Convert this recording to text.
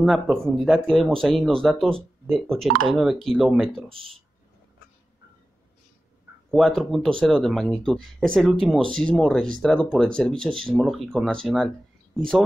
Una profundidad que vemos ahí en los datos de 89 kilómetros. 4.0 de magnitud. Es el último sismo registrado por el Servicio Sismológico Nacional y son